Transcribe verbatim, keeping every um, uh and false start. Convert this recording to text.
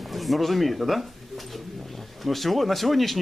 Ну, розумієте, да? Ну, сього- на сьогоднішній